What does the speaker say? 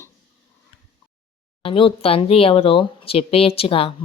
అను తండ్రి ఎవరో చెప్పేయొచ్చుగా.